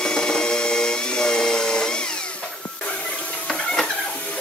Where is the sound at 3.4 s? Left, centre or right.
Centre.